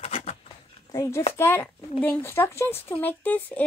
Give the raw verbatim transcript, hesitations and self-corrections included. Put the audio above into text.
So you just get the instructions to make this.